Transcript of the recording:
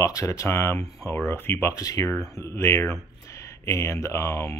Box at a time, or a few boxes here, there, and